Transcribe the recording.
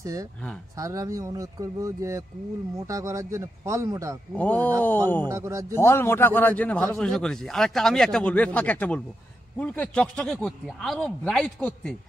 হ্যাঁ। স্যার, আমি অনুরোধ করব যে কুল মোটা করার জন্য, ফল মোটা, ফল মোটা করার জন্য, ফল মোটা করার জন্য ভালো প্রশ্ন করেছি। আর একটা আমি একটা বলবো, এর ফাঁকে একটা বলবো, কুলকে চকচকে করতে, আরো ব্রাইট করতে।